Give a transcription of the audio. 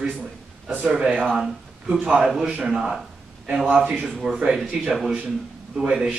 Recently, a survey on who taught evolution or not, and a lot of teachers were afraid to teach evolution the way they